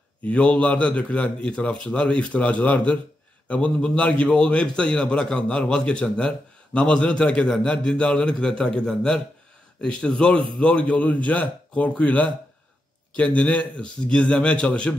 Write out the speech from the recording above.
yollarda dökülen itirafçılar ve iftiracılardır. Ve bunlar gibi olmayıp da yine bırakanlar, vazgeçenler, namazını terk edenler, dindarlığını terk edenler, işte zor zor olunca korkuyla kendini gizlemeye çalışıp.